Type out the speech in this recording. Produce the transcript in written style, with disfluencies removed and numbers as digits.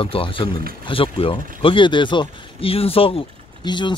또 하셨고요. 거기에 대해서 이준석